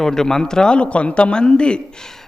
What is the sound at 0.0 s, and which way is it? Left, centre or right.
A man's voice, centre.